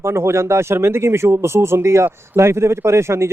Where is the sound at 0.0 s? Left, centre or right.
Right.